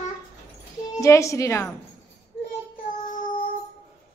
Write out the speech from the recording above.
Jai Shri Ram.